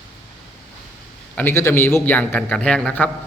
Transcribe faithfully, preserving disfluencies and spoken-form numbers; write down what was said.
อันนี้ก็จะมีลูกยางกันกระแทกนะครับ